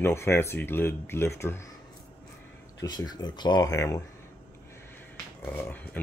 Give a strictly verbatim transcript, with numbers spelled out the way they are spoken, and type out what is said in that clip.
No fancy lid lifter, just a, a claw hammer. Uh, and